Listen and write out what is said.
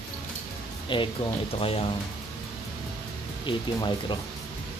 Eh kung ito kayang AP Micro.